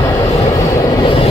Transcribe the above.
(no speech)